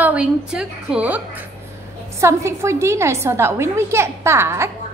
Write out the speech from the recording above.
Going to cook something for dinner so that when we get back,